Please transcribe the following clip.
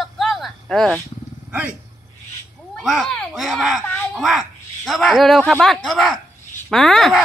กล้องอ่ะ เออ เฮ้ย มึงไม่ มา แน่ เฮ้ย เอามา เอามา เดินมา เร็วๆ เข้าบ้าน เดินมา มา เดินมา